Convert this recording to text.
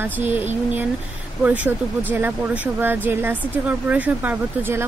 Union পরিষদ, উপজেলা, পৌরসভা, জেলা, সিটি কর্পোরেশন, পার্বত্য জেলা।